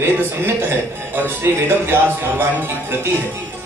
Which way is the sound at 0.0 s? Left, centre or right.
Right.